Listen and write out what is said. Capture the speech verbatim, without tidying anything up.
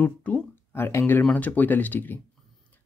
Root two আর অ্যাঙ্গেলের মান হচ্ছে পঁয়তাল্লিশ ডিগ্রি।